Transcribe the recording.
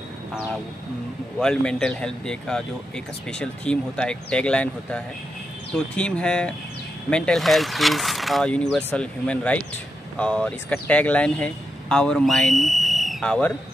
World mental health day का जो एक स्पेशल थीम होता है, एक टैगलाइन होता है, तो थीम है mental health is a universal human right और इसका टैगलाइन है our mind our.